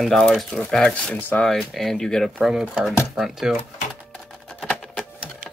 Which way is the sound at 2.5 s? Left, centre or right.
Centre.